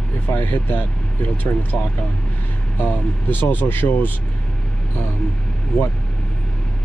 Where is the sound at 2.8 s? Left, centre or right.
Left.